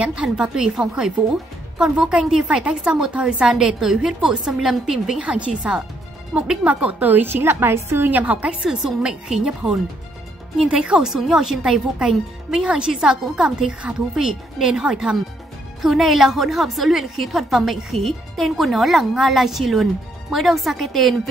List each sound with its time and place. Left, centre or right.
0.0 s a woman's voice: centre
5.2 s a woman's voice: centre; by 8.1 s right
8.1 s a woman's voice: right
8.6 s a woman's voice: centre
10.6 s a woman's voice: centre